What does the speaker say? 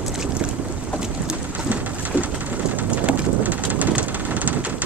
(no speech)